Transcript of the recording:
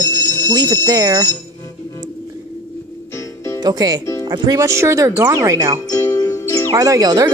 Leave it there. Okay, I'm pretty much sure they're gone right now. Alright, there you go. They're